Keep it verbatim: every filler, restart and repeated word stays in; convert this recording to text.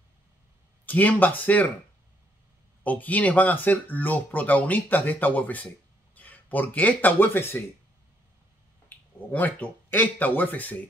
¿Quién va a ser o quiénes van a ser los protagonistas de esta U F C? Porque esta U F C, o con esto, esta U F C.